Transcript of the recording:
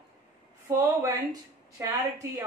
Fervent charity.